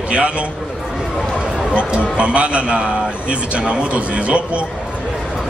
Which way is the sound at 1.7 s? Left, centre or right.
Right.